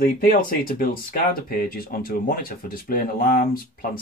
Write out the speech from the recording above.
The PLC to build SCADA pages onto a monitor for displaying alarms, plant